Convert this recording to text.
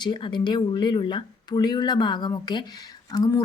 അതിന്റെ ഉള്ളിലുള്ള പുളിയുള്ള ഭാഗമൊക്കെ അങ്ങ്.